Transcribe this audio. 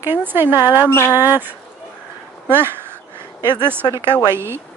Fíjense nada más. Es de Sol Kawaii.